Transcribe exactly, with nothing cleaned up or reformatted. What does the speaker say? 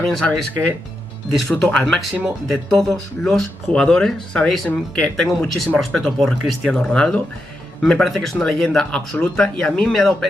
También sabéis que disfruto al máximo de todos los jugadores. Sabéis que tengo muchísimo respeto por Cristiano Ronaldo. Me parece que es una leyenda absoluta y a mí me ha dado pena.